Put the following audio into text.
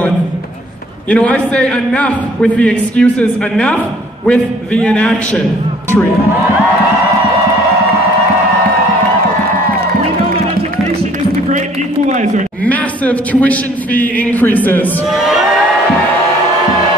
You know, I say enough with the excuses, enough with the inaction. We know that education is the great equalizer. Massive tuition fee increases.